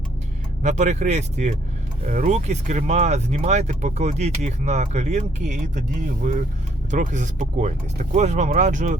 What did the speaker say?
На перехресті руки з керма знімайте, покладіть їх на колінки, і тоді ви трохи заспокоїтесь. Також вам раджу.